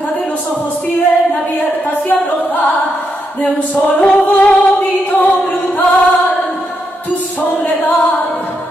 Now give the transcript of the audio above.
De los ojos bien abiertas y arroja de un solo vómito brutal tu soledad.